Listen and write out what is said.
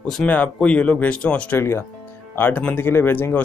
उसमें आपको ये लोग भेजते हैं ऑस्ट्रेलिया, 8 मंथ के लिए भेजेंगे।